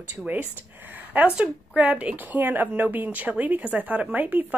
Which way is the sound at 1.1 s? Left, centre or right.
Centre.